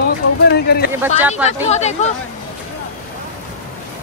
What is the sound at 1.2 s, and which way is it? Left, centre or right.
Speech, centre.